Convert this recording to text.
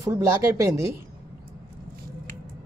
Full black అయిపోయింది.